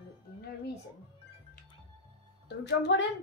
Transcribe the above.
No reason. Don't jump on him.